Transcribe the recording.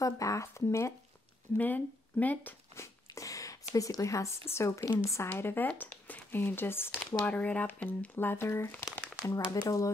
A bath mitt. It basically has soap inside of it, and you just water it up and lather and rub it all